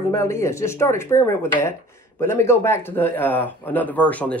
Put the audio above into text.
The melody is. Just start experimenting with that. But let me go back to the another verse on this.